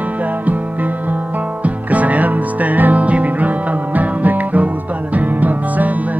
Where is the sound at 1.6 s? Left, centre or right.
Right.